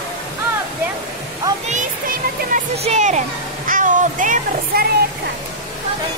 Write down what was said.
Ovde isto imate masažere, a ovde je brza reka.